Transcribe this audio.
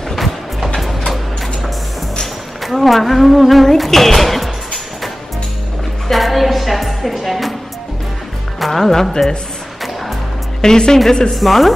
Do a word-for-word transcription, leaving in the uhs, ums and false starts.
Oh wow, I like it. Definitely a chef's kitchen. Oh, I love this. Yeah. And you're saying this is smaller?